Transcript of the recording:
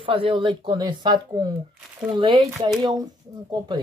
Fazer o leite condensado com leite, aí eu comprei.